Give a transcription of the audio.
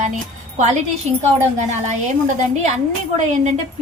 కానీ quality shrink అవడం కానీ అలా ఏముండదండి. అన్నీ కూడా ఏంటంటే.